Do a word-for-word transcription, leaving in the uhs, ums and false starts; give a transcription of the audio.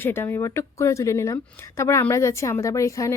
সেটা আমি এবার টুক করে তুলে নিলাম। তারপর আমরা যাচ্ছি, আমাদের আবার এখানে।